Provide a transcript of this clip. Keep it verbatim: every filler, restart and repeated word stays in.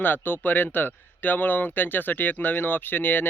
ना तोपर्यंत. त्यामुळं मग त्यांच्यासाठी एक नवीन ऑप्शन येण्या.